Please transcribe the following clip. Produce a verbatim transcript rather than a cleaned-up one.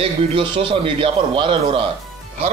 एक video social media पर viral हो रहा है। हर।